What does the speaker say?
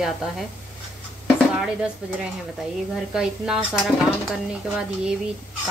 आता है। 10:30 बज रहे हैं, बताइए। घर का इतना सारा काम करने के बाद ये भी।